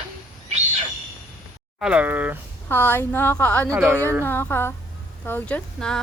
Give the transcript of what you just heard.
Hello. Hi, nakaka ano daw Hello. yan, tawag dyan?